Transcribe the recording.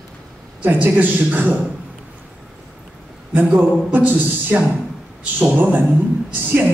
在这个时刻，能够不只向所罗门献。